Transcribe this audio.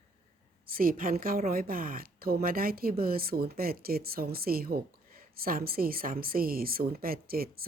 4,900 บาท โทรมาได้ที่เบอร์ 0872463434 087